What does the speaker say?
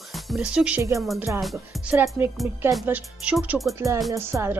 Amire szükségem van, drága. Szeretnék még kedves, sok csókot lelni a szádra.